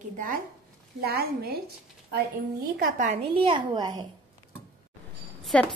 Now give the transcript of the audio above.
की दाल, लाल मिर्च और इमली का पानी लिया हुआ है।